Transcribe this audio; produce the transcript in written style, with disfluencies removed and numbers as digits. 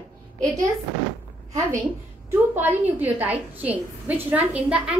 It is having two polynucleotide chains which run in the